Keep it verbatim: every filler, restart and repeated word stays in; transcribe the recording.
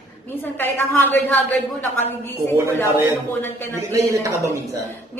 Minsan kahit ang haggard-haggard mo, nakagigising mo lang, Kukunan ka rin. Kinukunan ka ng Naiirita ka ba minsan?